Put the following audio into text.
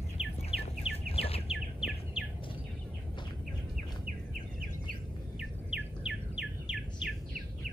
(no speech)